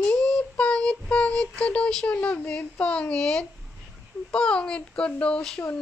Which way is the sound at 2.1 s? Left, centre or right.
Left.